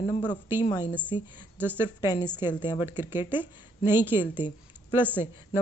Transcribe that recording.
Number of T minus C जो सिर्फ tennis खेलते हैं बट क्रिकेट नहीं खेलते, प्लस।